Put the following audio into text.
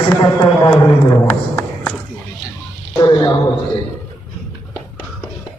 শিক্ষক বাহুবলীন্দ্র মহাশয়। করে নেওয়া হচ্ছে।